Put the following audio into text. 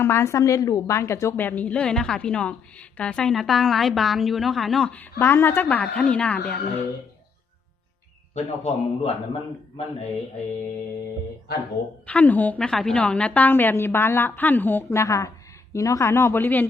บานสำเร็จรูปบานกระจกแบบนี้เลยนะคะ พี่น้องก็ใส่หน้าต่างหลายบานอยู่เนาะค่ะเนาะบานละจักบาทคะนี่หน้าแบบนี้ เพิ่นเอาพร้อมมุงลวดน่ะมันไอ้1,600 1,600นะคะ พี่น้องหน้าต่างแบบนี้บานละ1,600นะคะ นี่เนาะค่ะเนาะบริเวณ